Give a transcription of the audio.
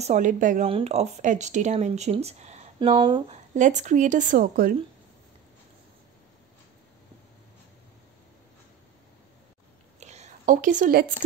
Solid background of HD dimensions. Now let's create a circle. Okay, so let's